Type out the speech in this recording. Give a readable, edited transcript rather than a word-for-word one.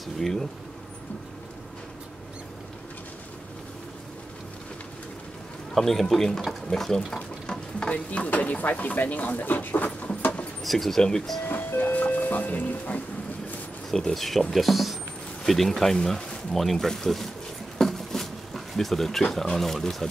View. How many can put in maximum? 20 to 25 depending on the age. 6 to 7 weeks. Yeah, about 25. So the shop just feeding time, morning breakfast. These are the treats. Oh no, those are